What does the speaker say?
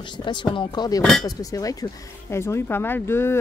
Je sais pas si on a encore des roses parce que c'est vrai qu'elles ont eu pas mal de